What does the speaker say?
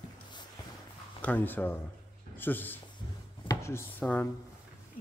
看一下，13。